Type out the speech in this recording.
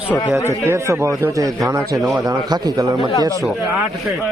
થયા છે, 1300 ભાવ થયો છે. ધાણા છે નવા ધાણા, ખાખી કલરમાં, 1300.